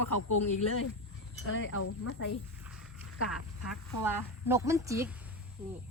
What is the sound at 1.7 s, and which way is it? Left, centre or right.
Speech, left.